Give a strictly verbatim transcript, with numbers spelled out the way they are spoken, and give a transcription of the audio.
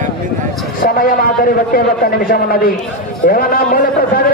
సమయం ఆఖరి ఒకే ఒక్క నిమిషం ఉన్నది. ఏమన్నా మూల ప్రసాద్.